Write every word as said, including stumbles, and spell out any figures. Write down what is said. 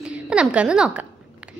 അപ്പോൾ നമുക്കൊന്ന് നോക്കാം.